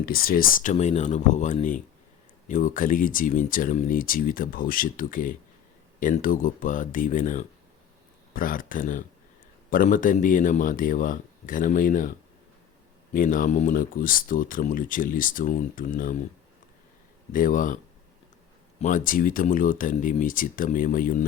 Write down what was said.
శ్రేష్టమైన అనుభవాన్ని నీవు కలిగి జీవించడం నీ జీవిత భవిష్యత్తుకే ఎంతో గొప్ప దీవెన. ప్రార్థన. పరమతండ్రి అయిన మా దేవ, ఘనమైన మీ నామమునకు స్తోత్రములు చెల్లిస్తూ ఉంటున్నాము. దేవా, మా జీవితములో తండ్రి మీ చిత్తమేమై.